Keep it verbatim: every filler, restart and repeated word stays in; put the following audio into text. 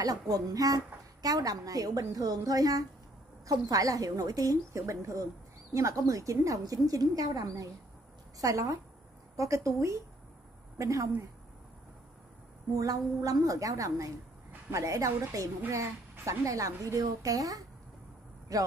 Là quần ha. Cái áo đầm này hiệu bình thường thôi ha, không phải là hiệu nổi tiếng, hiệu bình thường, nhưng mà có mười chín đồng chín mươi chín cái áo đầm này, size lót, có cái túi bên hông nè. Mua lâu lắm rồi cái áo đầm này mà để đâu đó tìm không ra, sẵn đây làm video ké. Rồi.